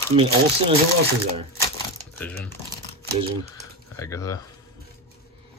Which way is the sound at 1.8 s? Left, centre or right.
Centre.